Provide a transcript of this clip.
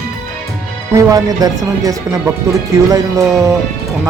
స్వామివారిని దర్శనం చేసుకునే భక్తులు క్యూ లైన్లో ఉన్న.